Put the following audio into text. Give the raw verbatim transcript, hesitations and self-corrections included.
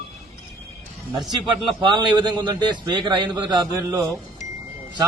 నర్సీపట్నం పాలన ఏ విధంగా ఉందంటే, స్పీకర్ అయ్యన్న పాత్రుడు ఆధ్వర్యంలో.